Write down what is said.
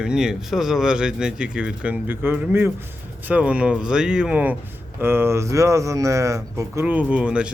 Ні, все залежить не тільки від комбікормів, все воно взаємо зв'язане по кругу.